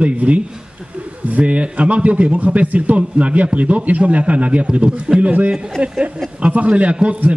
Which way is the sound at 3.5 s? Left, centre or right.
Right.